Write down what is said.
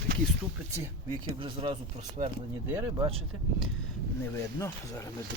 Такі ступиці, в яких вже зразу просверлені дири, бачите, не видно. Зараз ми.